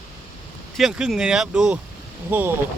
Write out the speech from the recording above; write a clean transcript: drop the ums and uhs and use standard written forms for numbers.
เที่ยงครึ่งเลยนะครับดู โอ้โห